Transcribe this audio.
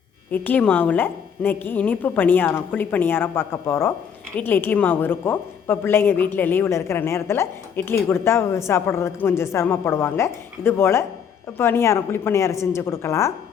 இட்லி மாவில் இன்றைக்கி இனிப்பு பணியாரம், குழி பணியாரம் பார்க்க போகிறோம். வீட்டில் இட்லி மாவு இருக்கும். இப்போ பிள்ளைங்க வீட்டில் லீவில் இருக்கிற நேரத்தில் இட்லி கொடுத்தா சாப்பிட்றதுக்கு கொஞ்சம் சிரமப்படுவாங்க. இது போல் பணியாரம், குழி பணியாரம் செஞ்சு கொடுக்கலாம்.